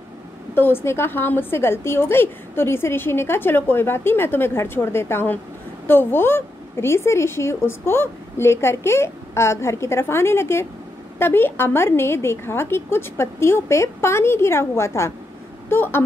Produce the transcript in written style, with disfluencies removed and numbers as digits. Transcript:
तो उसने कहा हाँ मुझसे गलती हो गई। तो ऋषि ऋषि ने कहा चलो कोई बात नहीं, मैं तुम्हें घर छोड़ देता हूँ। तो वो ऋषि ऋषि उसको लेकर के घर की तरफ आने लगे। तभी अमर ने देखा कि कुछ पत्तियों पे पानी गिरा हुआ था। तो